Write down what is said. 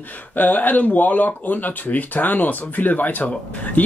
Adam Warlock und natürlich Thanos und viele weitere.